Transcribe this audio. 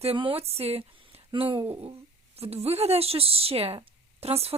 Емоції. Ну, вигадай щось ще.